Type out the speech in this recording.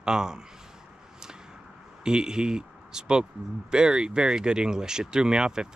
He spoke very, very good English. It threw me off at